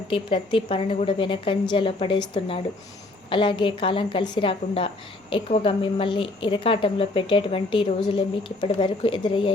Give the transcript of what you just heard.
ప్రతి పనిని కూడా వెనకంజలో పడేస్తున్నాడు. అలాగే కాలం కలిసి రాకుండా ఎక్కువగా మిమ్మల్ని ఇరకాటంలో పెట్టేటువంటి రోజులే మీకు ఇప్పటి వరకు ఎదురయ్యాయి.